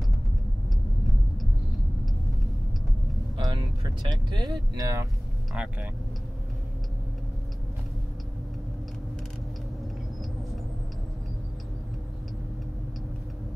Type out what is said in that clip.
Unprotected? No. Okay.